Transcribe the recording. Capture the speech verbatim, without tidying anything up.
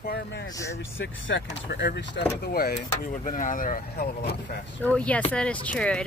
Fire manager every six seconds for every step of the way, we would have been out of there a hell of a lot faster. Oh, yes, that is true. It